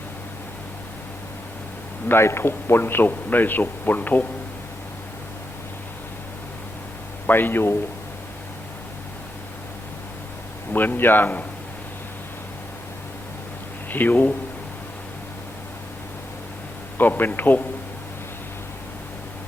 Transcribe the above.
ได้ทุกข์ปนสุขได้สุขปนทุกข์ ไปอยู่ เหมือนอย่าง หิว ก็เป็นทุกข์